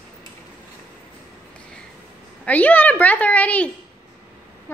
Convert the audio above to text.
Are you out of breath already?